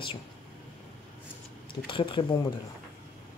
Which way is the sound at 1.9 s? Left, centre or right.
Left.